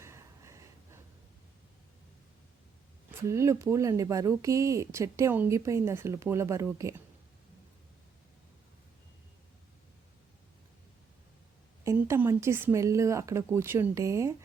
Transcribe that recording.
Full పూలండి, బరువుకి చెట్టే వంగిపోయింది అసలు పూల బరువుకి. ఎంత మంచి స్మెల్ అక్కడ కూర్చుంటే.